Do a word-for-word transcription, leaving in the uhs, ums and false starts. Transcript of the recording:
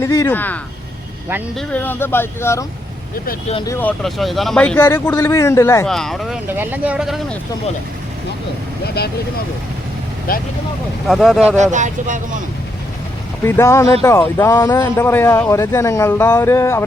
തീരും. ആ, വണ്ടി വീഴുന്നത് ബൈക്കുകാരും ഈ പെറ്റി വണ്ടി, ഓട്ടോറിക്ഷ, ഇതാണ്. ബൈക്കുകാര് കൂടുതൽ വീഴുന്നുണ്ട് അല്ലേ? ആ, അവിടെ വീഴുന്നുണ്ട്. വെള്ളം ദേ അവിടെ കിടക്കണ ഇഷ്ടം പോലെ. നോക്ക്, ദേ ബാക്കിലേക്ക് നോക്ക്, ബാക്കിലേക്ക് നോക്ക്. അതെ അതെ അതെ അതെ. താഴ്ച ഭാഗമാണ്. അപ്പൊ ഇതാണ് കേട്ടോ, ഇതാണ് എന്താ പറയാ, ഓരോ ജനങ്ങളുടെ ആ ഒരു.